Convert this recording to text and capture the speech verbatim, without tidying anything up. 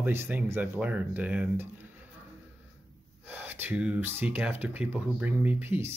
These things I've learned, and to seek after people who bring me peace.